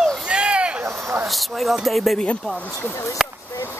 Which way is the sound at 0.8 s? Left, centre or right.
Right.